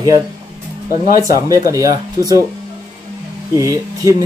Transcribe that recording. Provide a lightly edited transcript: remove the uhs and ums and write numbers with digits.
Hian kan ngaichang mek a ni a, chu chu ih thin.